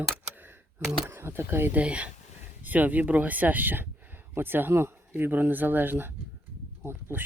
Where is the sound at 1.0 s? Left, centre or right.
Right.